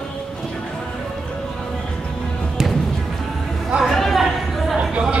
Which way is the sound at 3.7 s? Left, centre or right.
Centre.